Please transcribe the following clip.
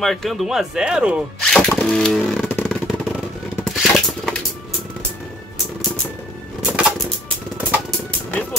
Marcando 1 a 0. Mesmo